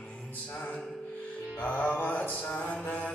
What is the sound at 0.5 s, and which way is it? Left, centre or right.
Music, left.